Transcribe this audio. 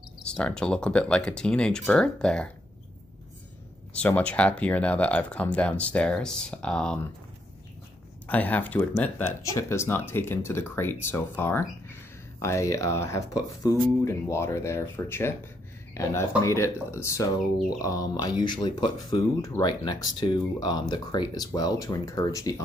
Starting to look a bit like a teenage bird there. So much happier now that I've come downstairs. I have to admit that Chip has not taken to the crate so far. I have put food and water there for Chip, and I've made it so I usually put food right next to the crate as well to encourage the